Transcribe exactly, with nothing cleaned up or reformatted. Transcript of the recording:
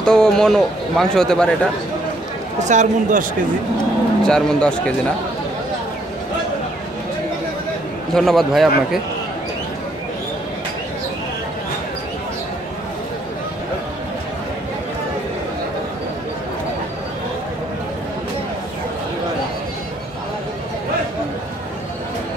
কত মন মাংস হতে পারে এটা? চার মন দশ কেজি। চার মন দশ কেজি না? ধন্যবাদ ভাই আপনাকে।